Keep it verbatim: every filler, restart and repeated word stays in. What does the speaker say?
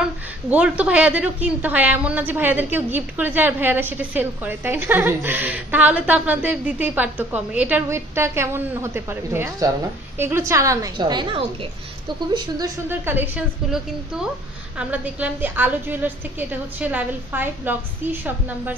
Gold তো ভাইয়াদেরও কিনতে হয়, এমন না যে ভাইয়াদেরকেও গিফট করে যায় আর ভাইয়ারা সেটা সেল করে, তাই না? জি, জি, জি। তাহলে তো আপনাদের দিতেই পারতো কমে। এটার ওয়েটটা কেমন হতে পারে ভাইয়া? এটা হচ্ছে চার আনা। এগুলো চারা নাই, তাই না? চার আনা, জি। ওকে, তো খুবই সুন্দর সুন্দর কালেকশনস গুলো কিন্তু আমরা দেখলাম যে আলো জুয়েলার্স থেকে। এটা হচ্ছে level five, block C, shop number.